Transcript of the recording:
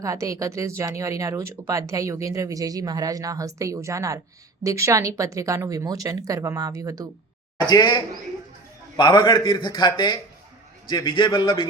ખાતે 31 જાન્યુઆરીના રોજ ઉપાધ્યાય યોગેન્દ્ર વિજયજી મહારાજના હસ્તે યોજાનાર દીક્ષાની પત્રિકાનું વિમોચન કરવામાં આવ્યું હતું. આજે પાવાગઢ તીર્થ ખાતે જે વિજય વલ્લભ.